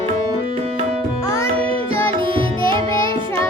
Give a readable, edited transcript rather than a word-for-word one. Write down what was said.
অঞ্জলি দেবে।